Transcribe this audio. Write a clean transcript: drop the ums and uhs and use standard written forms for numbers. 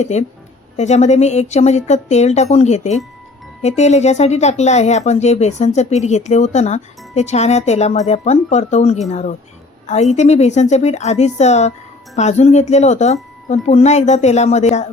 घेते. त्याच्यामध्ये मी 1 चमच इतकं तेल टाकून घेते. हे तेल याच्यासाठी टाकलं आहे, आपण जे बेसनचं पीठ घेतले होतं ना, ते छान या तेलामध्ये आपण परतवून घेणार आहोत. इथे मी बेसनचं पीठ आधीच भाजून घेतलेलं होतं, पण पुन्हा एकदा तेलामध्ये.